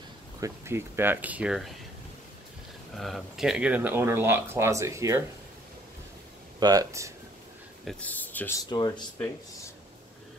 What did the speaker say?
Quick peek back here. Can't get in the owner lot closet here, but it's just storage space.